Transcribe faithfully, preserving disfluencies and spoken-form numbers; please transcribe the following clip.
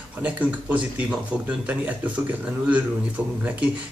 Ha nekünk pozitívan fog dönteni, ettől függetlenül örülni fogunk neki.